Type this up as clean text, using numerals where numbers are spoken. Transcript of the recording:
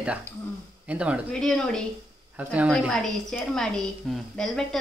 ಆಯ್ತಾ? ಎಂತ ಮಾಡುದು? ವಿಡಿಯೋ ನೋಡಿ, ಸಬ್ಸ್ಕ್ರೈಬ್ ಮಾಡಿ, ಶೇರ್ ಮಾಡಿ, ಬೆಲ್ ಬಟನ್.